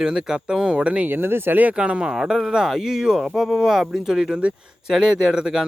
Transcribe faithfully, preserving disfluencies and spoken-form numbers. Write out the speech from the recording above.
வந்து கத்தவும் உடனே என்னது சிலையை காணோமா, அடடா ஐயோ அப்பா பாப்பா அப்படின்னு சொல்லிட்டு வந்து சிலையை தேடுறதுக்கான.